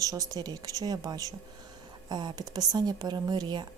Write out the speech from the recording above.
Шостий рік. Що я бачу? Підписання перемир'я.